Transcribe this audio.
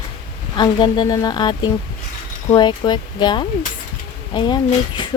Ang ganda na ng ating kwek-kwek, guys. Ayan, make sure.